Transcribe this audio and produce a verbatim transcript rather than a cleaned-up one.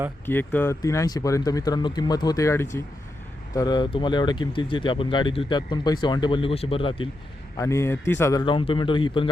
की एक तीन ऐंशीपर्यंत मित्रांनो किंमत होते गाडीची. तर तुम्हाला एवढ्या किमतीत जे ते आपण गाडी देऊ, त्यात पण पैसे on table negotiable राहतील आणि तीस हजार डाऊन पेमेंटवर ही पण.